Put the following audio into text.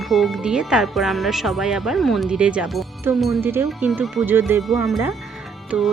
ভোগ দিয়ে তারপর আমরা সবাই আবার মন্দিরে যাব। তো মন্দিরেও কিন্তু পুজো দেব আমরা। তো।